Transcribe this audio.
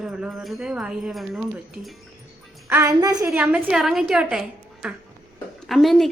ഉള്ളൂ, വെറുതെ വായിലെ വെള്ളവും പറ്റി. ആ, എന്നാ ശരി അമ്മച്ചി, ഇറങ്ങിക്കോട്ടെ. ആ. അമ്മ.